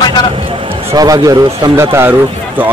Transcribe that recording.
सहभागीहरू, श्रमदाताहरू।